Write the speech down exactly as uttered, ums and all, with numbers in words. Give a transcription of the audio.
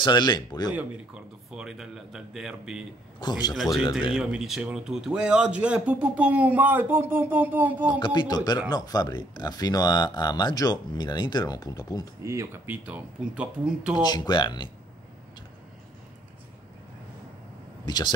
Dell'Empoli. Oh. Io mi ricordo fuori dal, dal derby. la Cosa fuori dal derby? gente veniva e mi dicevano tutti, uè, oggi è pum pum pum, mai, pum pum pum pum pum. Ho capito, pum, però no, Fabri, fino a, a maggio Milan Inter erano punto a punto. Sì, ho capito, punto a punto. Cinque anni. Cioè, diciassette.